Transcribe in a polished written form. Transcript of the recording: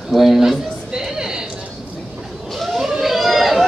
Bueno.